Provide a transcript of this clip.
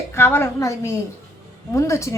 కావాలనుకున్నది మీ ముందు వచ్చి.